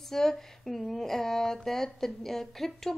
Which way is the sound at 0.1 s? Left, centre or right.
Centre.